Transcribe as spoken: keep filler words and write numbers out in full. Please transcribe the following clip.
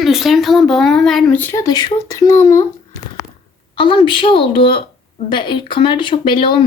Üstlerimi falan babama verdim. Ütülüyor da şu tırnağıma. Allah'ım bir şey oldu. Be- kamerada çok belli olmuyor.